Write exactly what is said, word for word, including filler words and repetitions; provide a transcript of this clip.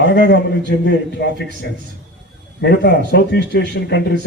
బాగా గమనించింది traffic sense. మిగతా south east Asian countries.